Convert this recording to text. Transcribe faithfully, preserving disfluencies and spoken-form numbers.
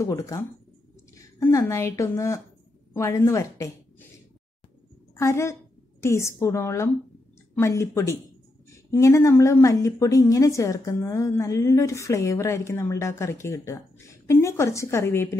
കൊടുക്കാം. അത് നന്നായിട്ടൊന്ന് വഴന്ന് വരട്ടെ. അര ടീസ്പൂണോളം മല്ലിപ്പൊടി. ഇങ്ങനെ നമ്മൾ മല്ലിപ്പൊടി ഇങ്ങനെ ചേർക്കുന്നത് നല്ലൊരു ഫ്ലേവറായിരിക്കും നമ്മളുടെ ആ കറിക്ക് കിട്ടുക. പിന്നെ കുറച്ച് കറിവേപ്പില.